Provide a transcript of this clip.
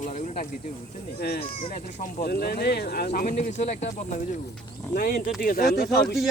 এগুলো ডাক দিতে হবে, বুঝছেন নি? হ্যাঁ। এগুলো এত সম্পদ, সামান্য কিছু হলে একটা বদনামি যাবে। না, এটা ঠিক আছে, আমরা তো।